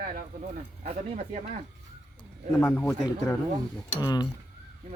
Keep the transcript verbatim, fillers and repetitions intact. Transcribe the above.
ได้แล้วตัวนู้นนะเอาตัวนี้มาเสียบมา น้ำมันโฮเจงเจริญนะ อืม